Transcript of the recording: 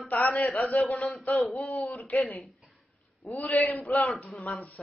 తానే రజోగుణంతో ఊరికేని ఊరేగింపులా ఉంటుంది మనసు.